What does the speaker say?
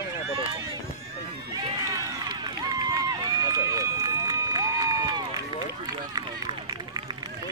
How do you do that? How's that work?